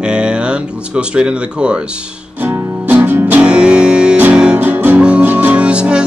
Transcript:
And let's go straight into the chorus. Every rose has